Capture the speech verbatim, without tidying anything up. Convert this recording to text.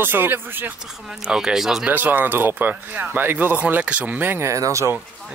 Een hele voorzichtige manier. Oké, ik was best wel aan het roppen. Ja. Maar ik wilde gewoon lekker zo mengen en dan zo...